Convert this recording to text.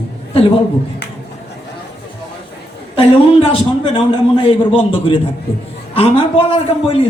তাহলে বলবো, তাহলে উনরা শুনবে না, উনরা মনে হয় এবার বন্ধ করে থাকবে। আমার বলার কাম বলি।